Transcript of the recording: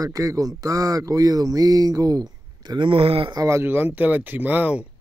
Que contar, que hoy es domingo. Tenemos al ayudante, al estimado.